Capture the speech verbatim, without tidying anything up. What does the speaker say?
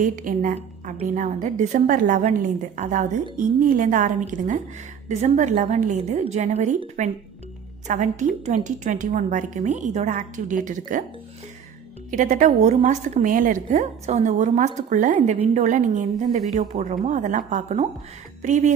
Date என்ன அப்படின்னா வந்து டிசம்பர் லெவன்லேருந்து, அதாவது இன்னிலேருந்து ஆரம்பிக்குதுங்க. December லெவன்லேருந்து January twen seventeen twenty twenty one வரைக்குமே இதோட ஆக்டிவ் டேட் இருக்குது. கிட்டத்தட்ட ஒரு மாதத்துக்கு மேலே இருக்குது. ஸோ அந்த ஒரு மாதத்துக்குள்ளே இந்த விண்டோவில் நீங்கள் எந்தெந்த வீடியோ போடுறோமோ அதெல்லாம் பார்க்கணும். ப்ரீவியஸ்.